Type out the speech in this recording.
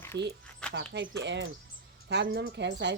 ชิฝากให้พี่แอนทำน้ำแข็งใส